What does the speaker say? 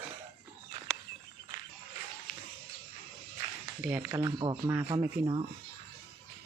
แดดกำลังออกมาพ่อแม่พี่น้อง